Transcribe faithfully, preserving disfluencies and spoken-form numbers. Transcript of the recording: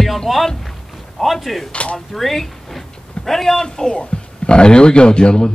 On one, on two, on three, ready on four. All right, here we go, gentlemen.